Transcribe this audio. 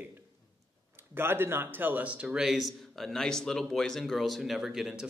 God did not tell us to raise nice little boys and girls who never get into